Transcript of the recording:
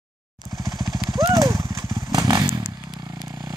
Woo!